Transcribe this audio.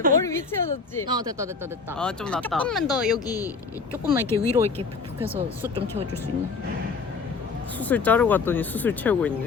머리 위 채워졌지? 어, 됐다 됐다 됐다. 아, 좀 낫다. 조금만 더 여기 조금만 이렇게 위로 이렇게 푹푹 해서 숱 좀 채워줄 수 있나? 숱을 자르고 왔더니 숱을 채우고 있네.